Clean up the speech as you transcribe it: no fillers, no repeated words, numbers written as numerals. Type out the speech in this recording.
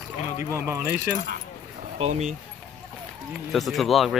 You know, D1 Nation. Follow me. Just it's a vlog, bro.